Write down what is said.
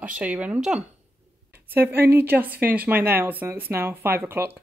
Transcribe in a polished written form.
I'll show you when I'm done. So I've only just finished my nails and it's now 5 o'clock.